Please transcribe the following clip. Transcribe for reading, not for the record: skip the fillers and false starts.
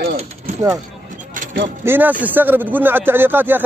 نعم. في ناس تستغرب تقولنا على التعليقات يا أخي.